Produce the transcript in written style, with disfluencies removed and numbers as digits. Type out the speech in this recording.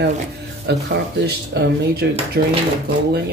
Have accomplished a major dream or goal in